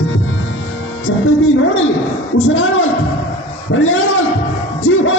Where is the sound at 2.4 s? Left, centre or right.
Left.